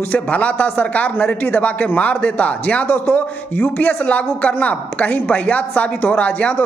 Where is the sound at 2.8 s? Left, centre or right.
Left.